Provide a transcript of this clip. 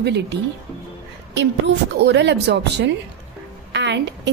Improved oral absorption and